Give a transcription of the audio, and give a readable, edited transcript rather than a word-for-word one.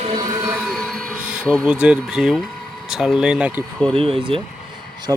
সবুজের ভিউ ছাড়লেই নাকি ফরি। এই যে সব।